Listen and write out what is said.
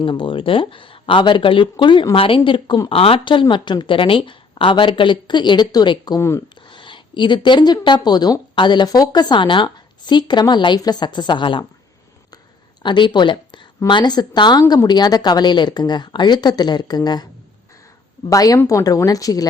அப்படிங்கும்பொழுது அவர்களுக்குள் மறைந்திருக்கும் ஆற்றல் மற்றும் திறனை அவர்களுக்கு எடுத்துரைக்கும். இது தெரிஞ்சுக்கிட்டா போதும், அதில் ஃபோக்கஸ் ஆனால் சீக்கிரமாக லைஃப்பில் சக்ஸஸ் ஆகலாம். அதே போல் மனசு தாங்க முடியாத கவலையில் இருக்குங்க, அழுத்தத்தில் இருக்குங்க, பயம் போன்ற உணர்ச்சிகளை.